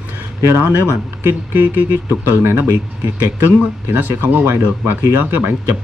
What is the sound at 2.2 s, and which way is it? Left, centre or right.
Speech, right.